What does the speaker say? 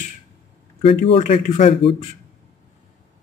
20 volt rectifier good.